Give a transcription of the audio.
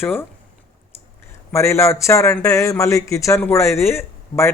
మరి ఇలా వచ్చారంటే మళ్ళీ కిచెన్ కూడా ఇది బయట.